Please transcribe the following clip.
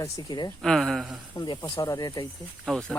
ಸಿಕ್ಕಿದೆ. ಹಾಂ ಹಾಂ ಹಾಂ ಒಂದು 70,000 ರೇಟ್ ಐತಿ. ಹೌದು ಸರ್.